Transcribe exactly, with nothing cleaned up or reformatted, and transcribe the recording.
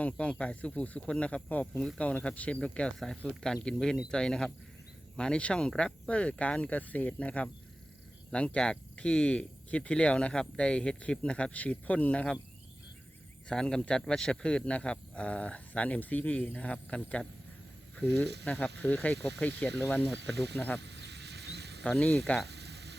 องป้องปลายสุผู้สุคนนะครับพ่อผมคือเก่านะครับเชฟนกแก้วสายฟูดการกินเวทในใจนะครับ มาในช่องแรปเปอร์การเกษตรนะครับ หลังจากที่คลิปที่แล้วนะครับ ได้เฮ็ดคลิปนะครับ ฉีดพ่นนะครับ สารกำจัดวัชพืชนะครับเอ่อสาร เอ็ม ซี พี นะครับกำจัด ผือนะครับผือไข่กบไข่เขียดหรือว่าหนวดปลาดุกนะครับ ตอนนี้ก็